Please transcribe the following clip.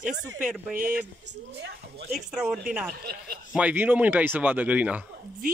E superbă, e extraordinar. Mai vin români pe aici să vadă grădina?